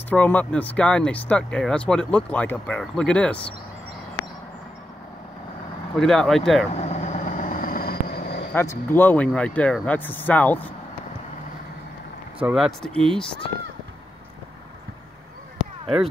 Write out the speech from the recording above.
Throw them up in the sky and they stuck there. That's what it looked like up there. Look at this. Look at that right there. That's glowing right there. That's the south. So that's the east. There's